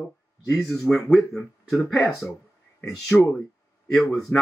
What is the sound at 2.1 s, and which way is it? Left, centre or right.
Speech, left.